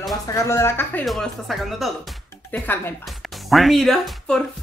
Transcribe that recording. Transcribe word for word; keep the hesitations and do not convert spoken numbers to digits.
No va a sacarlo de la caja y luego lo está sacando todo. Dejadme en paz. Mira, por